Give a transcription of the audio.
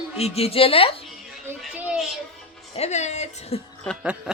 İyi geceler. Evet.